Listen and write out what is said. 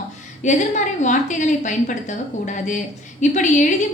எதிர்மறை வார்த்தைகளை பயன்படுத்தக்கூடாது. இப்படி எழுதி.